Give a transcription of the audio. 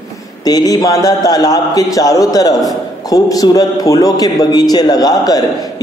तेलीबांधा तालाब के चारों तरफ खूबसूरत फूलों के बगीचे लगाकर।